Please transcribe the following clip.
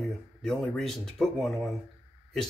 The only reason to put one on is